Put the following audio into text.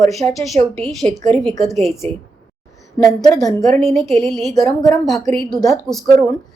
वर्षाच्या शेवटी शेतकरी विकत घ्यायचे. नंतर धनगरणीने केलेली गरम गरम भाकरी दुधात कुस्करून.